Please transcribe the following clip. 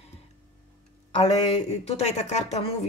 Ale tutaj ta karta mówi,